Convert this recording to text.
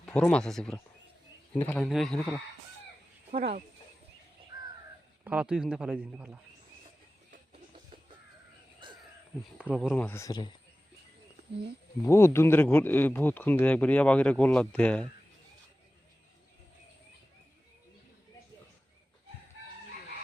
বড় মাছ আছে পুরা। হেনে ফালা, হেনে হেনে ফালা। ফালা তুই, হেনে ফালাই, হেনে ফালা। পুরো বড় মাছ আছে রে। বহুত দিন ধরে, বহুতক্ষণ ধরে একবার ইয়া বাগেরা গোল্লা দেয়।